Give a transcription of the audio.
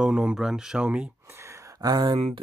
Well-known brand, Xiaomi. And